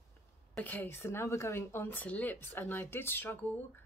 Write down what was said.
Okay, so now we're going on to lips, and I did struggle.